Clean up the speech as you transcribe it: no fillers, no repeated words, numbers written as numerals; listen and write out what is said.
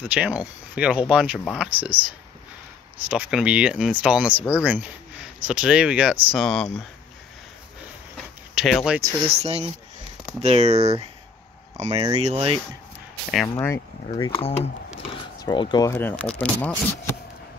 The channel. We got a whole bunch of boxes. Stuff gonna be getting installed in the Suburban. So today we got some taillights for this thing. They're Amerilight, Amrite, whatever you call them. So we'll go ahead and open them up.